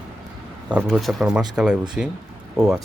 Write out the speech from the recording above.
তারপর হচ্ছে আপনার মাসকালাই ভুসি। ও আচ্ছা।